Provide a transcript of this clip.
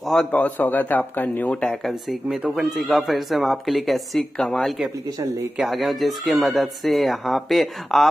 बहुत बहुत स्वागत है आपका न्यू टेक अभिषेक में। तो फ्रेंड्स एक बार फिर से मैं आपके लिए एक ऐसी कमाल की एप्लीकेशन लेके आ गया हूँ जिसके मदद से यहाँ पे आप।